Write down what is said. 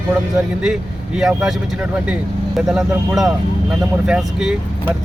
జరిగింది. ఈ అవకాశం ఇచ్చినటువంటి పెద్దలందరూ కూడా నందమూరి ఫ్యాన్స్కి మరి.